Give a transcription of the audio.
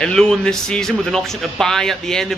A loan this season with an option to buy at the end of